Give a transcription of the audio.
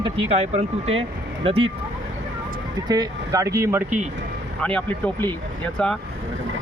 ठीक आहे, परंतु ते नदीत तिथे गाडगी, मडकी आणि आपली टोपली याचा.